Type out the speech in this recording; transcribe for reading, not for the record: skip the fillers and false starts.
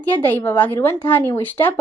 ದೈವವಾಗಿರುವಂತಹ ನೀವು ಇಷ್ಟ.